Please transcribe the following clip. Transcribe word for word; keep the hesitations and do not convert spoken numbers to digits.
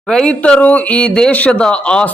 ರೈತರು ಈ ದೇಶದ.